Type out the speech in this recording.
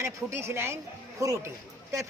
মানে ফুটি সিলাইন ফুরুটি। তো।